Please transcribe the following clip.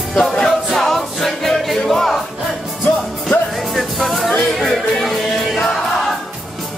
Da kannst du aufstehen, gegen 1, 2, 3. Ich will wieder.